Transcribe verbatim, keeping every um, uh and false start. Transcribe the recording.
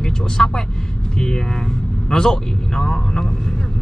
Cái chỗ sóc ấy thì nó dội, nó nó.